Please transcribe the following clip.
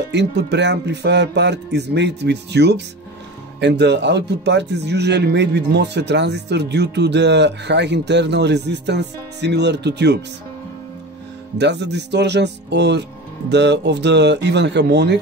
Input preamplifier part is made with tubes, and the output part is usually made with MOSFET transistor due to the high internal resistance similar to tubes. Thus the distortions of the even harmonics.